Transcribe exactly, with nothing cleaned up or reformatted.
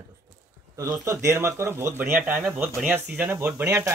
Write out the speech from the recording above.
तो दोस्तों देर मत करो, बहुत बढ़िया टाइम है, बहुत बढ़िया सीजन है, बहुत बढ़िया टाइम।